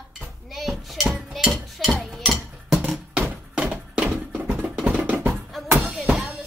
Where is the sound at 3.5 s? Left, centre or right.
Centre.